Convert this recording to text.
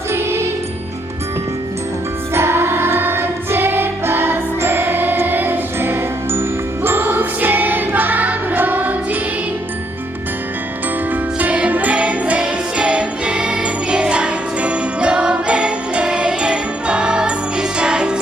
Wstańcie, pasterze, Bóg się wam rodzi. Czym prędzej się wybierajcie, do Betlejem pospieszajcie.